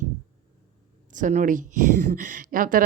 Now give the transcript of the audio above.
So ನೋಡಿ ಯಾವ ಥರ.